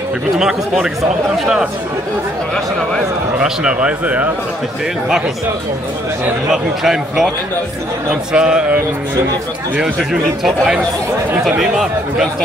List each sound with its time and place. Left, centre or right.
0.4 s a man's voice: centre
3.3 s a man's voice: centre
6.5 s a man's voice: centre
8.3 s a man's voice: centre
9.8 s a man's voice: centre